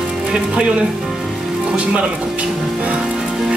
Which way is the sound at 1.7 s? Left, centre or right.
Right.